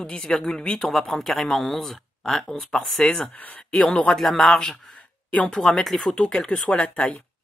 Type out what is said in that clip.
Ou 10,8, on va prendre carrément 11, hein, 11 par 16, et on aura de la marge, et on pourra mettre les photos quelle que soit la taille.